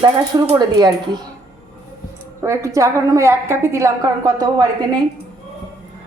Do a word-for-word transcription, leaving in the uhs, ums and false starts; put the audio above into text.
দেখা শুরু করে দিই আর কি। এবার একটু চা, কারণ আমি এক কাপই দিলাম, কারণ কত বাড়িতে নেই।